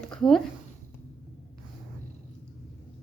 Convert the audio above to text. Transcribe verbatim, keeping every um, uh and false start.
দেখুন।